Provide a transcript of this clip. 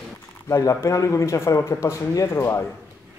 Dai, appena lui comincia a fare qualche passo indietro, vai.